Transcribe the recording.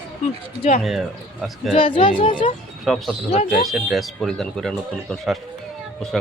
যোৱা। আজকে যোৱা, যোৱা, যোৱা, যোৱা। সব ছাত্রছাত্রী এসে ড্রেস পরিধান করে নতুন নতুন পোশাক।